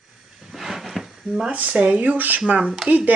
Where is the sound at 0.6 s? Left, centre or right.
Centre.